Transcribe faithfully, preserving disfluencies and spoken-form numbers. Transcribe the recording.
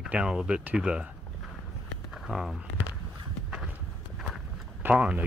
Down a little bit to the um, pond.